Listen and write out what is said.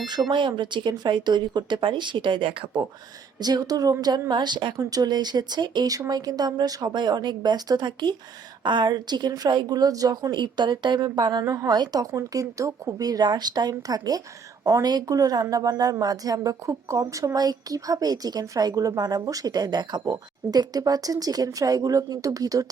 সময় আমরা chicken fry তৈরি করতে পারি সেটাই দেখাবো। যেহেতু রমজান মাস এখন চলে এসেছে, এই সময় কিন্তু আমরা সবাই অনেক ব্যস্ত থাকি। আর চিকেন ফ্রাইগুলো যখন ইফতারের টাইমে বানানো হয় তখন কিন্তু খুবই রাশ টাইম থাকে। অনেকগুলো রান্নাবান্নার মাঝে আমরা খুব কম সময়ে কিভাবে এই চিকেন ফ্রাইগুলো বানাবো সেটাই দেখাবো। দেখতে পাচ্ছেন চিকেন ফ্রাইগুলো কিন্তু ভিতর